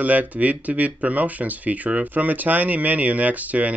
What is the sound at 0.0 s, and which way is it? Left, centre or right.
Speech, right.